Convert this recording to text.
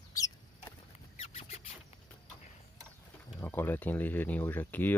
Uma coletinha ligeirinha hoje aqui,